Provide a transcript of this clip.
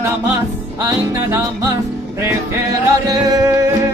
Nada más, ay, nada más, prefiero.